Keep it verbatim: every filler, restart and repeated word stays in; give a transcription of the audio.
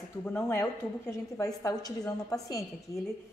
Esse tubo não é o tubo que a gente vai estar utilizando no paciente. Aqui ele